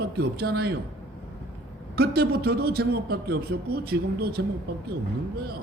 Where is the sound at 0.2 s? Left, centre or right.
Right.